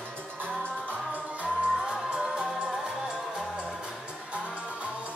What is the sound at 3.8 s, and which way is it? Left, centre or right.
Music, right.